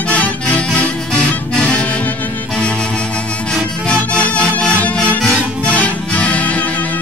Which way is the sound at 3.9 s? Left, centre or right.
Left.